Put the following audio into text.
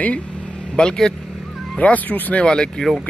नहीं बल्कि रस चूसने वाले कीड़ों।